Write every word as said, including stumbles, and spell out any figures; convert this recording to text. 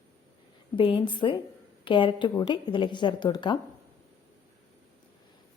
Beans, carrot കൂടി ഇതിലേക്ക് ചേർത്ത് കൊടുക്കാം.